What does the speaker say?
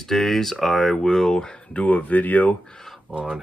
Days I will do a video on